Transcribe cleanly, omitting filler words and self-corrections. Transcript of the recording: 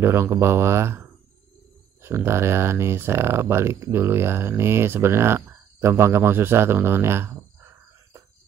Dorong ke bawah. Sebentar ya, ini saya balik dulu ya. Ini sebenarnya gampang-gampang susah teman-teman ya.